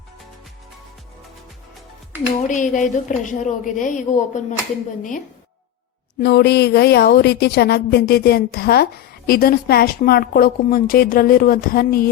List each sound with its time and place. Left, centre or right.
2.5 s speech: left
6.1 s speech: left